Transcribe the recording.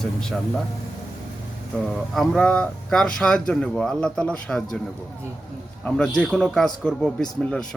ইনশাআল্লাহ। তো আমরা কার সাহায্য নেব? আল্লাহ তাআলার সাহায্য নেব। আমরা যে কোনো কাজ করব বিসমিল্লাহর।